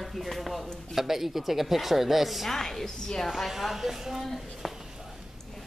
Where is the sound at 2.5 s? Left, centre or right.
Centre.